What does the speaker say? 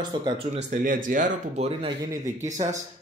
Στο katsounes.gr, όπου μπορεί να γίνει δική σας.